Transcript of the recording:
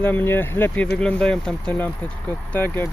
Dla mnie lepiej wyglądają tamte lampy, tylko tak jak